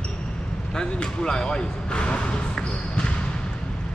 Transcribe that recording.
但是你不来的话也是可以，他们就4个人来。